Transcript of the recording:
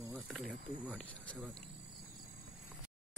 Wah, terlihat rumah di sana sahabat.